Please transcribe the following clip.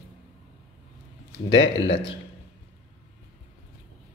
ده ال lateral.